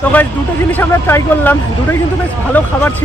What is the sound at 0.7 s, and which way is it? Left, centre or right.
Speech, centre.